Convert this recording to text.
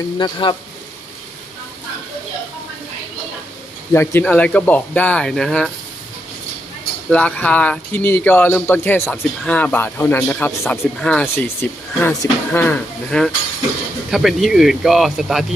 นะครับ อยากกินอะไรก็บอกได้นะฮะ ราคาที่นี่ก็เริ่มต้นแค่ 35 บาทเท่านั้นนะครับ 35 40 55 นะฮะ ถ้าเป็นที่อื่นก็สตาร์ทที่